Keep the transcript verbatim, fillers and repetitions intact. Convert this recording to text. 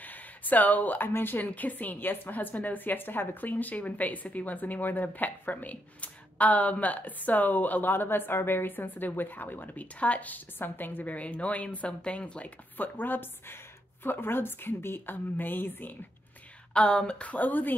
So I mentioned kissing. Yes, my husband knows he has to have a clean shaven face if he wants any more than a peck from me. Um, so a lot of us are very sensitive with how we want to be touched. Some things are very annoying. Some things like foot rubs. Foot rubs can be amazing. Um, clothing.